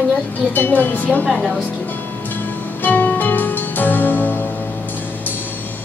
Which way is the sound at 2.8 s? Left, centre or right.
Left.